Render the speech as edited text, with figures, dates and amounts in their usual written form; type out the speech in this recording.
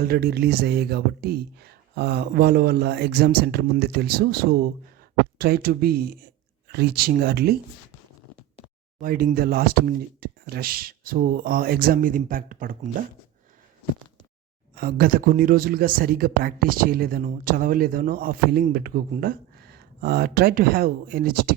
Already release అయ్యాయి కాబట్టి వాళ్ళ వాళ్ళ ఎగ్జామ్ సెంటర్ ముందే తెలుసు. So try to be reaching early, avoiding the last minute rush. So ఆ ఎగ్జామ్ మీద ఇంపాక్ట్ పడకుండా, గత కొన్ని రోజులుగా సరిగ్గా ప్రాక్టీస్ చేయలేదనో చదవలేదనో ఆ ఫీలింగ్ పెట్టుకోకుండా try to have energetic.